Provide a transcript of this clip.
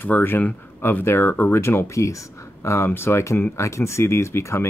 Version of their original piece. So I can see these becoming